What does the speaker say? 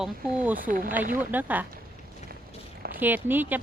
ของผู้สูงอายุเด้อค่ะ เขตนี้จะ